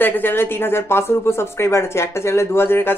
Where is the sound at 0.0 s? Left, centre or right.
Left.